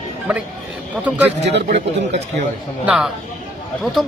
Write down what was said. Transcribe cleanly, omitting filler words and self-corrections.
মানে প্রথম কাজ জেতার পরে প্রথম কাজ কি হবে? না, প্রথম।